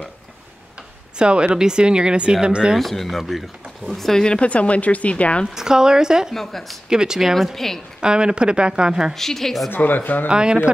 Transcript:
So it'll be soon. You're going to seed them soon? Yeah, very soon they'll be closed. So he's going to put some winter seed down. What color is it? Mochas. Give it to me. It was pink. I'm going to put it back on her. She takes them off. That's what I found in the field. I'm going to put